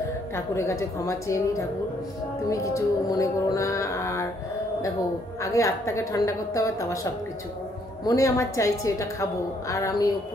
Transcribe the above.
ঠাকুরের কাছে ক্ষমা চেয়ে নিই, ঠাকুর তুমি কিছু মনে করো না। আর দেখো, আগে আত্মাকে ঠান্ডা করতে হবে, তারপর সব কিছু। মনে আমার চাইছে এটা খাবো, আর আমি।